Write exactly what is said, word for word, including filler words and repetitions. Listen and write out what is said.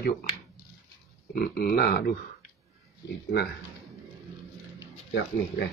Nah, aduh. Nah. Ya nih, ya.